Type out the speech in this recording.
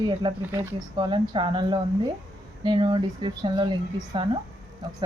ఎట్లా ప్రిపేర్ చేసుకోవాలని ఛానల్లో ఉంది. నేను డిస్క్రిప్షన్లో లింక్ ఇస్తాను, ఒకసారి.